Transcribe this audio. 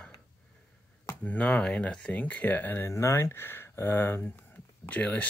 9, I think. Yeah, and in 9, JLA.